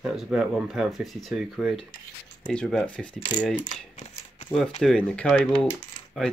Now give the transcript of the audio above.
That was about £1.52 quid. These were about 50p each. Worth doing. The cable,